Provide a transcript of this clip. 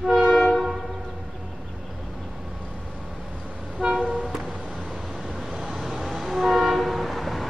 (no speech)